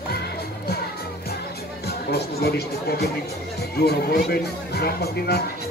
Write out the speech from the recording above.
Prošlogodišnji pobednik Đuro Borbelj, Zapatina.